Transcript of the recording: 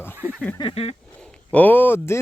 Oh, this.